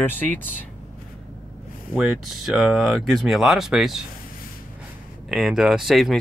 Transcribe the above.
Seats, which gives me a lot of space and saves me